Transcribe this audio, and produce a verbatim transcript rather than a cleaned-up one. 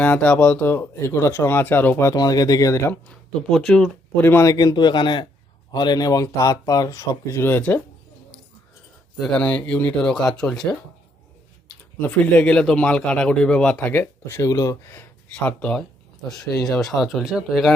এখানে আপাতত এই কটা চং আছে, আর ওপারে তোমাদেরকে দেখিয়ে দিলাম। তো প্রচুর পরিমাণে কিন্তু এখানে হরেন এবং তার পার সব কিছু রয়েছে। তো এখানে ইউনিটেরও কাজ চলছে। মানে ফিল্ডে গেলে তো মাল কাটাকুটির ব্যাপার থাকে, তো সেগুলো সারতে হয়, তো সেই হিসাবে সারা চলছে। তো এখানে।